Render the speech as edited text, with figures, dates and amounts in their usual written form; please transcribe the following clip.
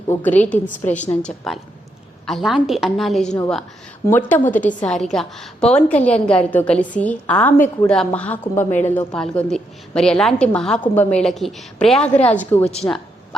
ఓ great inspiration అని చెప్పాలి. అలాంటి అన్నా లెజ్నోవా మొట్టమొదటిసారిగా పవన్ కళ్యాణ్ గారితో కలిసి ఆమె కూడా మహాకుంభమేళలో పాల్గొంది. మరి అలాంటి మహాకుంభమేళకి ప్రయాగరాజ్కు వచ్చిన